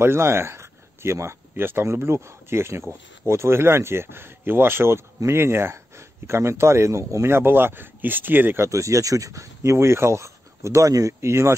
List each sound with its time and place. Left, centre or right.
0.0 s speech: right
8.6 s speech: right